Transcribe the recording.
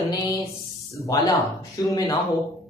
करने वाला शुरू में ना हो।